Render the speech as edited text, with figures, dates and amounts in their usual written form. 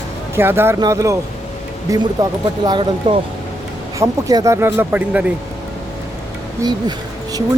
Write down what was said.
కేదార్నాథ్లో భీముడు తోకపట్టి లాగడంతో హంపు కేదార్నాథ్లో పడిందని ఈ శివుని.